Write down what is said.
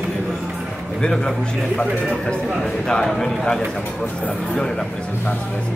È vero che la cucina è fatta di molta stagionalità e noi in Italia siamo forse la migliore rappresentanza della.